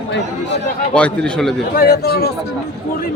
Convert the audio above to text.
35 হলে দিবে।